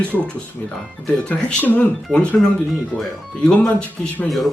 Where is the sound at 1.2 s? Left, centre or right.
Centre.